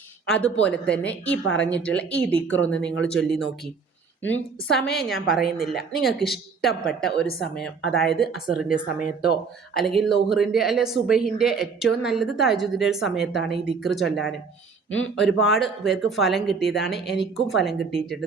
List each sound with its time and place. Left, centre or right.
0.3 s speech: centre